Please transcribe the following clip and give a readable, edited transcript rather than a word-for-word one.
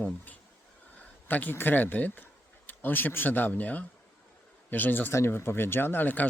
Taki kredyt, on się przedawnia, jeżeli zostanie wypowiedziany, ale każdy